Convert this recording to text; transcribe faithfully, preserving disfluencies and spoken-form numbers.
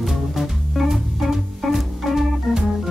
(no speech)